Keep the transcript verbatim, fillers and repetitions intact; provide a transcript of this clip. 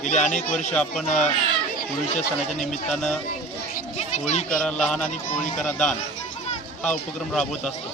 गेली अनेक वर्ष आपण अ, होळीच्या सणाच्या निमित्तानं होळी करा लहान आणि पोळी करा दान हा उपक्रम राबवत असतो.